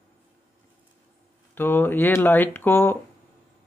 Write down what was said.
तो ये लाइट को।